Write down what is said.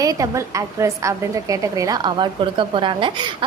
Relatable actress அப்படின்ற கேட்டகரியில் award கொடுக்க போகிறாங்க.